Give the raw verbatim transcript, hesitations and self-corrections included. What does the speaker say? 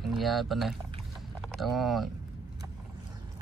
យាយប៉ុណ្ណេះទៅហើយ។